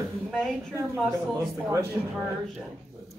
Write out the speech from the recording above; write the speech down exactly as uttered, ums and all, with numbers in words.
Major muscles for eversion.